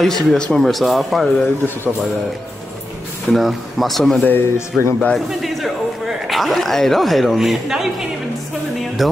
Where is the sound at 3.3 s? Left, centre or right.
Centre.